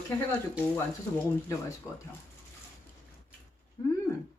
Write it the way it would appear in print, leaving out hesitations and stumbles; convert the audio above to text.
이렇게 해가지고 앉혀서 먹으면 진짜 맛있을 것 같아요.